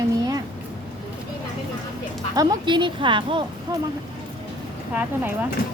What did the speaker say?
เนี้ย เออเมื่อกี้นี่ขาเข้ามา ขาตัวไหนวะ?